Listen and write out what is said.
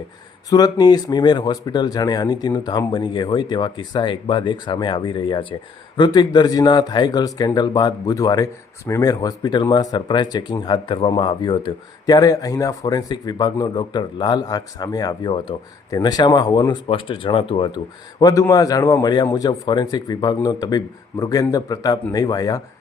સુરતની સ્મીમેર હોસ્પિટલ જાણે અનીતિનું ધામ બની ગઈ હોય તેવા કિસ્સા એક બાદ એક સામે આવી રહ્યા છે. ઋત્વિક દરજીના થાઈ ગર્લ સ્કેન્ડલ બાદ બુધવારે સ્મીમેર હોસ્પિટલમાં સરપ્રાઇઝ ચેકિંગ હાથ ધરવામાં આવ્યું હતું, ત્યારે અહીંના ફોરેન્સિક વિભાગનો ડોક્ટર લાલ આંખ સામે આવ્યો હતો. તે નશામાં હોવાનું સ્પષ્ટ જણાતું હતું. વધુમાં જાણવા મળ્યા મુજબ, ફોરેન્સિક વિભાગનો તબીબ મૃગેન્દ્ર પ્રતાપ નૈવાયા.